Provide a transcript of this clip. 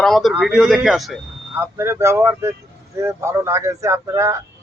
আমাদের ভিডিও দেখে আসে। আপনার ব্যবহার যে ভালো লাগেছে আপনারা।